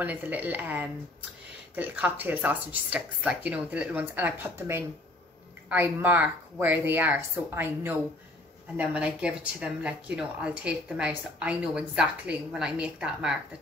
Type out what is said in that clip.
One of the little cocktail sausage sticks, like, you know, the little ones, and I put them in. I mark where they are so I know, and then when I give it to them, like, you know, I'll take them out so I know exactly when I make that mark that.